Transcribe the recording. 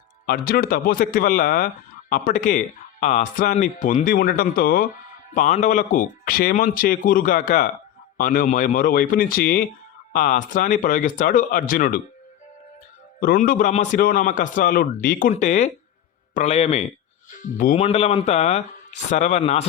అర్జునుడి తపోశక్తి వల్ల అప్పటికే ఆ అస్త్రాన్ని పొంది ఉండటంతో పాండవులకు క్షేమం చేకూరుగాక అను మరోవైపు నుంచి ఆ అస్త్రాన్ని ప్రయోగిస్తాడు అర్జునుడు. రెండు బ్రహ్మశిరోనామక అస్త్రాలు ఢీకుంటే ప్రళయమే. భూమండలమంతా సర్వనాశ.